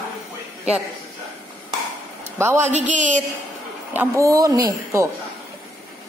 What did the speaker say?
Lihat. Bawa gigit. Ya ampun, nih, tuh.